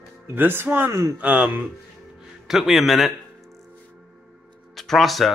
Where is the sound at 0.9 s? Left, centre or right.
Right.